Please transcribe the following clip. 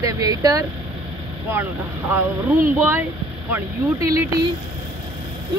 ते वेटर, कोण room boy, कोण युटिलिटी.